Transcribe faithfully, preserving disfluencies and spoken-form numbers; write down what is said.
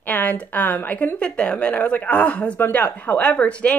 And um, I couldn't fit them, and I was like, oh, I was bummed out. However, today